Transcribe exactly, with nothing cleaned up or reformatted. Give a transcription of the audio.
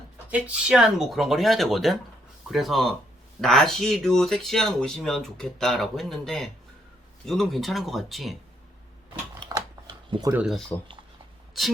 섹시한 뭐 그런 걸 해야 되거든? 그래서 나시류 섹시한 옷이면 좋겠다라고 했는데 이 정도면 괜찮은 것 같지? 목걸이 어디 갔어?